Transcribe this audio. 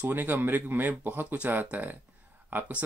सोने का मृग में बहुत कुछ आता है। आपका।